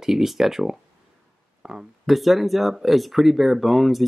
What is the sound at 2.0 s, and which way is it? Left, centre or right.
Speech, centre.